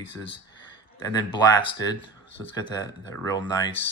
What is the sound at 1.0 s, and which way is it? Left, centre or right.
Speech, centre.